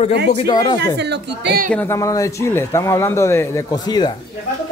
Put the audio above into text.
Porque un poquito agarraste. Ya se lo quité. Es que no estamos hablando de chile, estamos hablando de cocida.